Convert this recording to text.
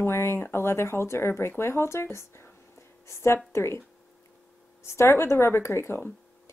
Wearing a leather halter or a breakaway halter. Step 3. Start with the rubber curry comb.